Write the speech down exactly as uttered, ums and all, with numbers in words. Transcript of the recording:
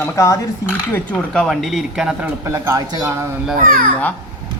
നമുക്ക് ആദ്യം ഒരു സീറ്റ് വെച്ച് കൊടുക്കാം. വണ്ടിയിൽ ഇരിക്കാൻ അത്ര എളുപ്പമല്ല, കാഴ്ച കാണാൻ നല്ല അറിയില്ല.